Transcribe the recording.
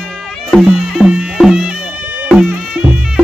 (no speech)